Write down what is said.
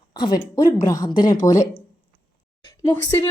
അവൻ ഒരു ഭ്രാന്തനെ പോലെ. മുഹ്സിൻ.